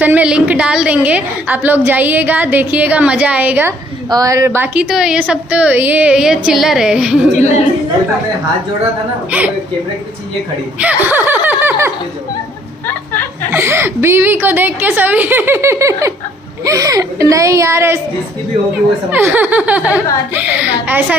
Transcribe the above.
में लिंक डाल देंगे, आप लोग जाइएगा, देखिएगा, मज़ा आएगा। और बाकी तो ये सब तो ये चिल्लर है। वो जो मैं हाथ जोड़ रहा था ना, वो कैमरे के पीछे ये खड़ी थी। बीवी को देख के सभी। नहीं यार, जिसकी भी होगी वो समझ। ऐसा।